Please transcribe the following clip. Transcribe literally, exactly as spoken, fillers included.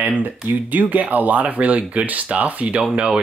And you do get a lot of really good stuff. You don't know.